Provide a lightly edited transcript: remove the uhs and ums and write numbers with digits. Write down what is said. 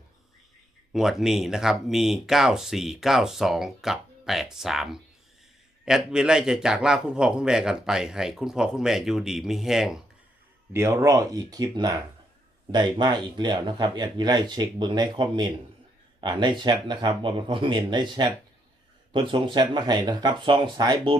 งวดนี้นะครับมี 94 92 กับ 83 แอดวิไลจะจากลาคุณพ่อคุณแม่กันไปให้คุณพ่อคุณแม่อยู่ดีมีแห้ง เดี๋ยวรออีกคลิปหน้าได้มาอีกแล้วนะครับ แอดวิไลเช็คเบิ่งในคอมเมนต์ในแชทนะครับ ว่ามันคอมเมนต์ในแชท เพิ่นส่งแชทมาให้นะครับซองสายบุญ